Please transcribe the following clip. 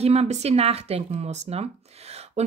Hier mal ein bisschen nachdenken muss, ne? Und